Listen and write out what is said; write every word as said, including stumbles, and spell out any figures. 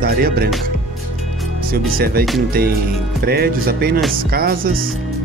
Da Areia Branca. Você observa aí que não tem prédios, apenas casas.